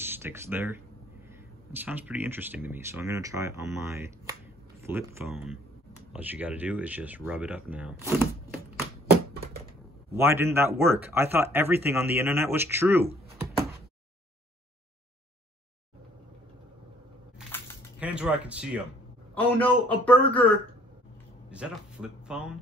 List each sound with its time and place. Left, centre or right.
0.0 s speech: centre
10.1 s speech: centre
17.9 s speech: centre